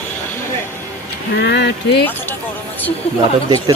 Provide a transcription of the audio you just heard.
হ্যাঁ, ঠিক। নাটক দেখতে।